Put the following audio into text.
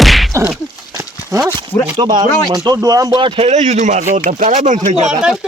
હા? હું તો બહાર, મને તો ડોળા બોળા ઠેડાઈ ગયું, મારે તો ધબકારા બંધ થઈ ગયા હતા.